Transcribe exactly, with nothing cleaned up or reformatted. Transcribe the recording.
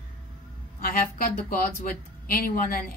I have cut the cords with anyone and